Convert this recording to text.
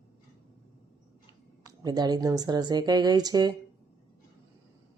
આપણી દાળ એકદમ સરસ શેકાઈ ગઈ છે.